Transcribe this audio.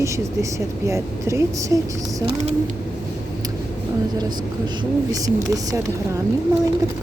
65,30 за, зараз скажу, 80 грамів маленька.